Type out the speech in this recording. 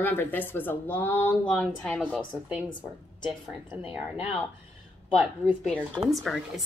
Remember, this was a long, long time ago, so things were different than they are now. But Ruth Bader Ginsburg is